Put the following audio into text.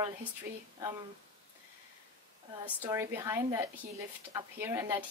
History story behind that he lived up here and that